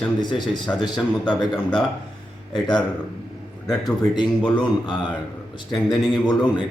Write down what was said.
দিছে, সেই সাজেশন মোতাবেক আমরা এটার রেট্রোফিটিং বলুন আর স্ট্রেংথেনিংই বলুন।